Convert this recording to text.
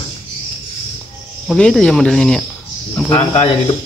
Oh, beda ya modelnya ini ya. Angkanya di depan.